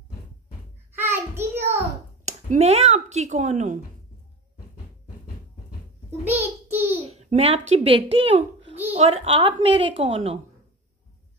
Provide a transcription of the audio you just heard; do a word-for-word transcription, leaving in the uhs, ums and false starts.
हाँ। मैं आपकी कौन हूँ? बेटी। मैं आपकी बेटी हूँ। और आप मेरे कौन हो?